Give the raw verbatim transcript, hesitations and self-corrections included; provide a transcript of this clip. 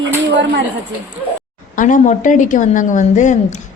நீ ஓரமா இரு சச்சி. ஆனால் மொட்டை அடிக்க வந்தவங்க வந்து.